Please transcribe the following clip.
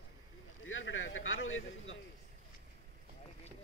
దిగాలి బిడ్డ, కారు చేసేస్తుందా?